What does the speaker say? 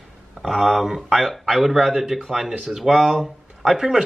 I would rather decline this as well. I pretty much